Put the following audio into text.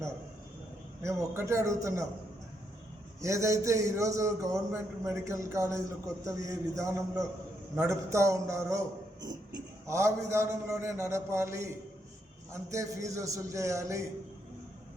మేము ఒక్కటే అడుగుతున్నాం, ఏదైతే ఈరోజు గవర్నమెంట్ మెడికల్ కాలేజీలు కొత్తవి ఏ విధానంలో నడుపుతూ ఉన్నారో ఆ విధానంలోనే నడపాలి, అంతే ఫీజు వసూలు చేయాలి.